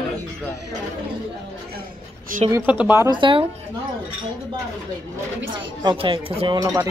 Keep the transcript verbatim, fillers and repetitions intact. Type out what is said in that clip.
Should we put the bottles down? No, hold the bottles, baby. Hold the bottles. Okay, because we don't want nobody.